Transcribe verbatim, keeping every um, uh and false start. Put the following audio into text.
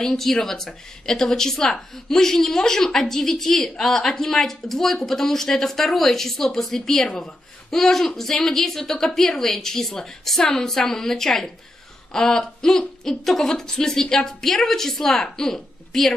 Ориентироваться этого числа. Мы же не можем от девяти а, отнимать двойку, потому что это второе число после первого. Мы можем взаимодействовать только первые числа в самом-самом начале. А, ну, только вот в смысле от первого числа, ну, первого.